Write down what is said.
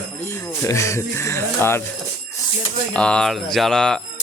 আর আর যারা